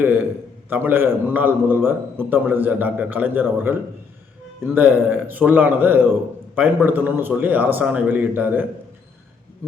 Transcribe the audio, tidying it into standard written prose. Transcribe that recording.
தமிழக முன்னாள் முதல்வர் முத்தமிழறிஞர் டாக்டர் கலைஞர் அவர்கள் இந்த சொல்லானதை பயன்படுத்தணும்னு சொல்லி அரசாணை வெளியிட்டார்.